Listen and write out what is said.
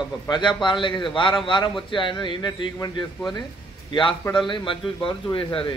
ప్రజాపాలన వారం వారం వచ్చి ఆయన ఈయనే ట్రీట్మెంట్ చేసుకొని ఈ హాస్పిటల్ని మంచి బాగా చూసేశారు.